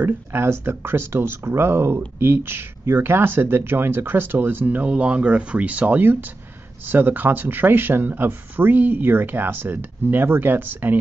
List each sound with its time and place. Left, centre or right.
0.0 s speech: right